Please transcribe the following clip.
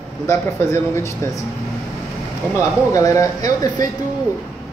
Não dá pra fazer a longa distância. Vamos lá. Bom, galera, é o defeito.